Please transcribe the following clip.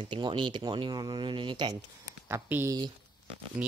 Tengok ni, tengok ni, ni, ni kan. Tapi ni.